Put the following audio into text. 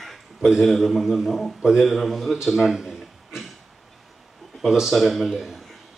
15-20 మంది ఉన్నాం. 15-20 మందిలో చిన్నాడిని నేను, మొదటిసారి ఎమ్మెల్యే.